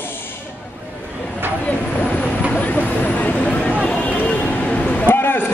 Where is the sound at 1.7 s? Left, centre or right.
Left.